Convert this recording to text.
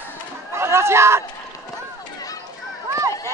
Terus, Yan.